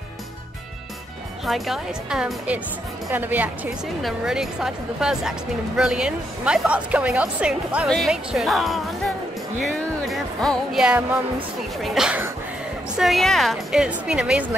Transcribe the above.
Hi guys, it's going to be Act 2 soon and I'm really excited. The first act's been brilliant. My part's coming up soon because I was matron. London beautiful. Yeah, Mum's featuring now. So yeah, it's been amazing.